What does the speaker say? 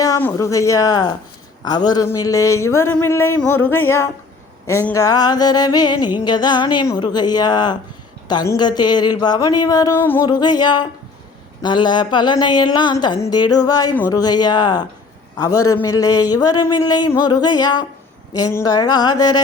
முருகையா. அவரும் இல்லை இவரும் இல்லை முருகையா, எங்க ஆதரவே நீங்க தானே முருகையா. தங்க தேரில் பவனி வரும் முருகையா, நல்ல பலனையெல்லாம் தந்திடுவாய் முருகையா. அவரும் இல்லை இவரும் இல்லை முருகையா, எங்கள் ஆதர.